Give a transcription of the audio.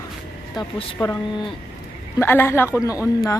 Tapos parang naalala ko noon na.